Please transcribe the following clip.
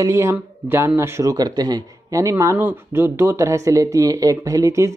चलिए हम जानना शुरू करते हैं। यानी मानू जो दो तरह से लेती हैं, एक पहली चीज़।